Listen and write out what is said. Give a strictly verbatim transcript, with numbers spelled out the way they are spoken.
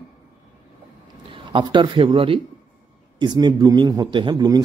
After February इसमें blooming होते हैं, ब्लूमिंग।